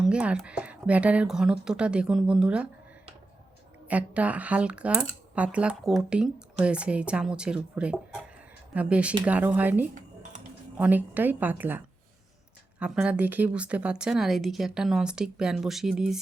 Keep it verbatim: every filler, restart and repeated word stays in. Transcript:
আর ব্যাটারের ঘনত্বটা দেখুন বন্ধুরা, একটা হালকা পাতলা কোটিং হয়েছে এই চামচের উপরে, বেশি গাঢ় হয়নি, অনেকটাই পাতলা, আপনারা দেখেই বুঝতে পারছেন। আর এদিকে একটা ননস্টিক প্যান বসিয়ে দিয়েছি।